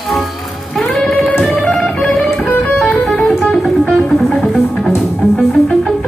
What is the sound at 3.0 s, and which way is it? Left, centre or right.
Music, centre.